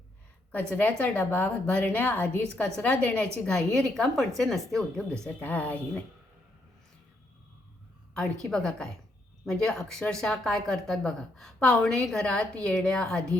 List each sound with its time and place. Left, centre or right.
0.8 s a woman's voice: left; by 5.0 s centre
5.4 s a woman's voice: left
8.1 s speech: centre